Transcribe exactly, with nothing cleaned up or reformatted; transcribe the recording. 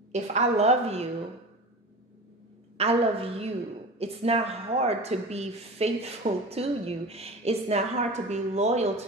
If I love you, I love you. It's not hard to be faithful to you. It's not hard to be loyal to